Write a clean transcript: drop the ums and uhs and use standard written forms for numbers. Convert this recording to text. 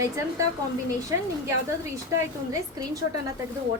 Magenta combination. ನಿಮ್ಗೆ ಯಾವ್ದಾದ್ರು ಇಷ್ಟ ಆಯ್ತು ಅಂದ್ರೆ ಸ್ಕ್ರೀನ್ ಶಾಟ್ ಅನ್ನ ತೆಗೆದು.